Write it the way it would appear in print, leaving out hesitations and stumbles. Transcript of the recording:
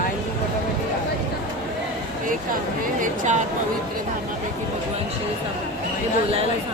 एक आहे हे चार पवित्र धामापैकी भगवान शिव हे बोलायला.